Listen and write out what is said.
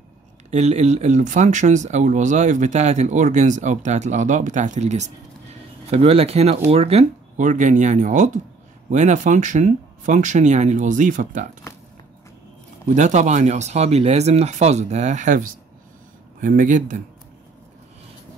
ال functions أو الوظائف بتاعه ال organs أو بتاعه الأعضاء بتاعه الجسم. فبيقول لك هنا organ، organ يعني عضو، وهنا function، function يعني الوظيفة بتاعته. وده طبعا يا أصحابي لازم نحفظه، ده حفظ مهم جدا.